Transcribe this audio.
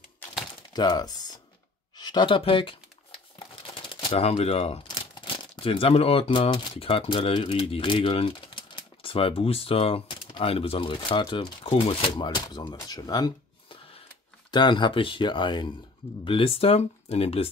Das Starter Pack. Da haben wir da den Sammelordner, die Kartengalerie, die Regeln, zwei Booster, eine besondere Karte. Gucken wir uns gleich mal alles besonders schön an. Dann habe ich hier ein Blister. In dem Blister